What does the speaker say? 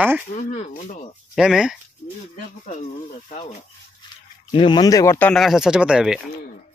ఏమి నీకు మందు కొడతా ఉండగా చచ్చిపోతాయి అవి.